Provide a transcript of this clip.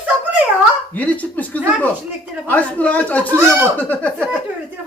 Bu ne ya? Yeni çıkmış kızım bu. Nerede içindeki telefon? Aç bunu aç, açılıyor mu? Evet öyle telefon.